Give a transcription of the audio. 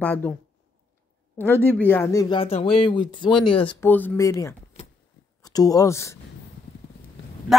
Ibadan. Wetin be her name that time when he expose Mariam to us?